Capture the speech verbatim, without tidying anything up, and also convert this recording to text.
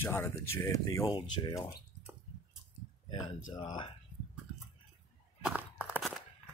Out of the jail, the old jail, and uh,